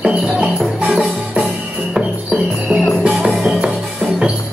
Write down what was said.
(no speech)